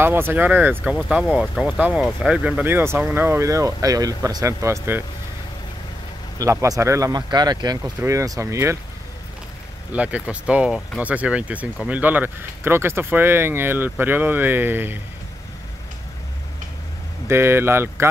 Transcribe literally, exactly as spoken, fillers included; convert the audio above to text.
Vamos, señores, ¿cómo estamos? ¿Cómo estamos? Hey, bienvenidos a un nuevo video. Hey, hoy les presento este, la pasarela más cara que han construido en San Miguel. La que costó, no sé si veinticinco mil dólares. Creo que esto fue en el periodo de del alcalde.